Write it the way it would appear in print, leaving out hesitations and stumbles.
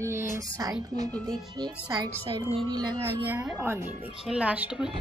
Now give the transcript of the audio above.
ये साइड में भी देखिए, साइड साइड में भी लगा गया है। और ये देखिए लास्ट में।